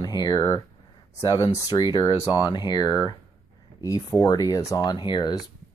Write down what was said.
Here. 7 Streeter is on here. E40 is on here. There's